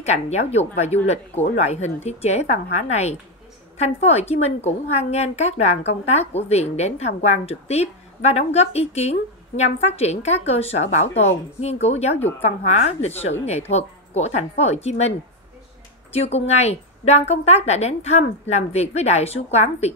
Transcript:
Cạnh giáo dục và du lịch của loại hình thiết chế văn hóa này. Thành phố Hồ Chí Minh cũng hoan nghênh các đoàn công tác của viện đến tham quan trực tiếp và đóng góp ý kiến nhằm phát triển các cơ sở bảo tồn, nghiên cứu giáo dục văn hóa, lịch sử nghệ thuật của Thành phố Hồ Chí Minh. Chiều cùng ngày, đoàn công tác đã đến thăm, làm việc với Đại sứ quán Việt.